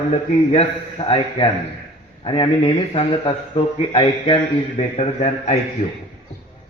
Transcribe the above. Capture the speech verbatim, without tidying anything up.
म्हणलं की yes, I can. आणि आम्ही नेहमी सांगत असतो की I can is better than I Q.